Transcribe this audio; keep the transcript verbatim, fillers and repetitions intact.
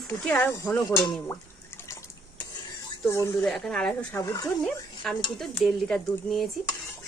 ফুটে আর ঘন করে নেব। তো বন্ধুরা, এখানে আড়াইশো সাবুর জন্যে আমি কিন্তু দেড় লিটার দুধ নিয়েছি।